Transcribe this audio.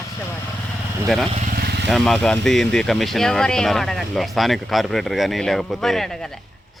అంతేనా? ఏమన్నా మాకు అంతే ఇంది కమిషన్ ఎవరేం అడుగుతున్నారా? అడగట్లే. స్థానిక కార్పొరేటర్ కానీ లేకపోతే? ఎవ్వరు అడగలే.